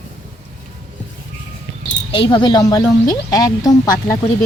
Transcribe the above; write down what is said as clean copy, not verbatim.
এইভাবে লম্বা লম্বি একদম পাতলা করে।